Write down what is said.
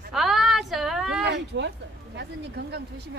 아, 자. 건강이 좋았어요. 가수님 건강 조심해.